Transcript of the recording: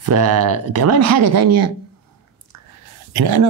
فكمان حاجة تانية، ان أنا.